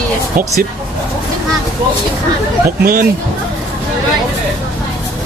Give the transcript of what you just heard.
60 60,000.